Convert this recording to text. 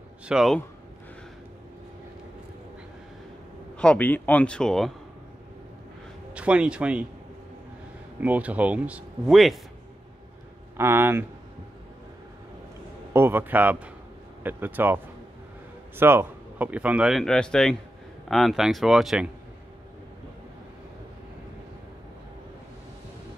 So, Hobby on Tour 2020 motorhomes with an overcab at the top. So, hope you found that interesting, and thanks for watching.